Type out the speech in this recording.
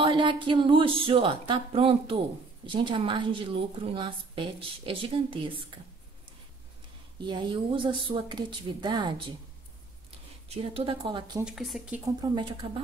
Olha que luxo, tá pronto. Gente, a margem de lucro em laço PET é gigantesca. E aí, usa a sua criatividade, tira toda a cola quente, porque isso aqui compromete o acabamento.